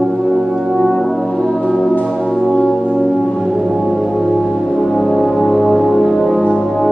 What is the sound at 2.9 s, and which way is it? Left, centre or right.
Music, centre.